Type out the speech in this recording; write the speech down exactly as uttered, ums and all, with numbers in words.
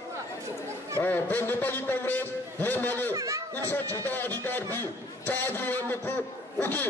नेपाली कांग्रेस एमाले इन्सा छिटा अधिकार बी चाजु मुखु उकि।